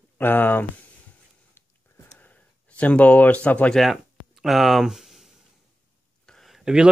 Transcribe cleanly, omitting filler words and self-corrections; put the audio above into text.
Symbol or stuff like that. If you look